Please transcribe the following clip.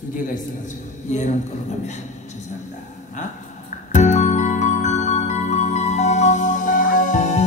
두 개가 있어가지고 얘는 걸로 갑니다. 죄송합니다.